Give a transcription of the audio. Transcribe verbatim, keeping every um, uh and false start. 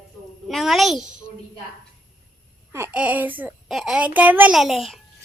ഞങ്ങളേ കുഴപ്പമില്ലല്ലേ?